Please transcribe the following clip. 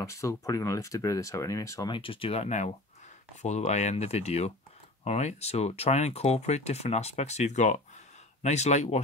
I'm still probably going to lift a bit of this out anyway, so I might just do that now before I end the video. Alright, so try and incorporate different aspects. So you've got nice light wash.